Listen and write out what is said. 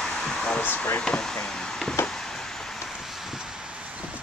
Got a scrape and a chain.